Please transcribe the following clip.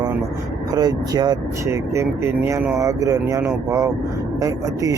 ફરજિયાત છે, કેમ કે ન્યાનો આગ્રહ, ન્યાનો ભાવ કંઈ અતિ.